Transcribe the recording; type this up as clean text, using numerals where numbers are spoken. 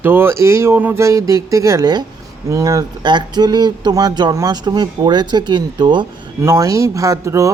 তো এই অনুযায়ী দেখতে গেলে অ্যাকচুয়ালি তোমার জন্মাষ্টমী পড়েছে কিন্তু 9ই ভাদ্র।